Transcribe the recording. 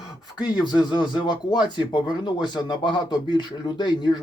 В Київ з евакуації повернулося набагато більше людей, ніж.